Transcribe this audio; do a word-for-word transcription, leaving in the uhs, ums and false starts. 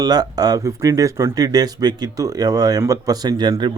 Fifteen days, twenty days ಬೇಕಿತ್ತು ಯಾವ ಎಂಬತ್ತು ಪರ್ಸೆಂಟ್ ಜನರಿಗೆ.